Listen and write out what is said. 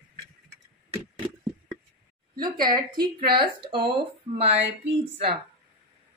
Look at the crust of my pizza.